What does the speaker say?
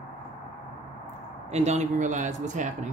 And don't even realize what's happening.